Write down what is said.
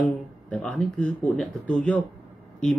ទាំងអស់នេះគឺពួកអ្នកទទួលយកអ៊ី